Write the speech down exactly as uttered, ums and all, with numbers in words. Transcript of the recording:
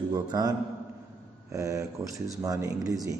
گفتوگۆکان، کۆرسی زمانی ئینگلیزی.